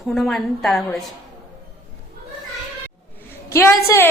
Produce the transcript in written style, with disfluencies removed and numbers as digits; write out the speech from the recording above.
হনুমান তাড়া করেছে। কি হয়েছে?